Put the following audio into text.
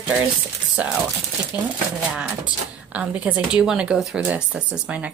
So I'm keeping that because I do want to go through this. This is my next.